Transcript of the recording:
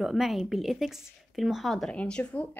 معي بال ethics في المحاضرة. يعني شوفوا.